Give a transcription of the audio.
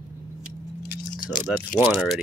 So that's one already.